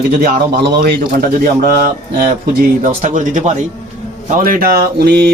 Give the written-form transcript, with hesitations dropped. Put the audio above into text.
যদি আরও ভালোভাবে এই দোকানটা যদি আমরা পুঁজি ব্যবস্থা করে দিতে পারি, তাহলে এটা উনি